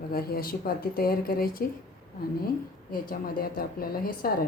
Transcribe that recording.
बघा, ही अशी पाती तयार करायची आणि याच्यामध्ये आता आपल्याला हे सारण.